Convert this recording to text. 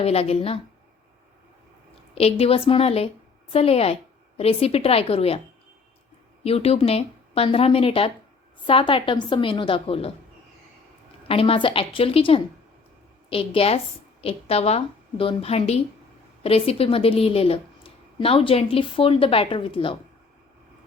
लागेल ना. एक दिवस म्हणाले, चल AI, recipe try करूया. यूट्यूबने 15 मिनिटात सात आयटम्सचं मेनू दाखवलं आणि माझं ॲक्च्युअल किचन? एक गॅस, एक तवा, दोन भांडी. रेसिपीमध्ये लिहिलेलं, "Now gently fold the batter with love."